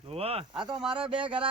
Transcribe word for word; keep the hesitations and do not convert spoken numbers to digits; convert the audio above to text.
હોવે. આ તો મારે બે ઘરા.